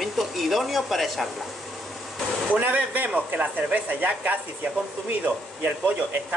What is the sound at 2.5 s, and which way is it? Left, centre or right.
A man's voice, right.